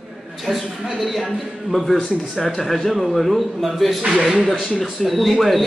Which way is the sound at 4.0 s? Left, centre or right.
Centre.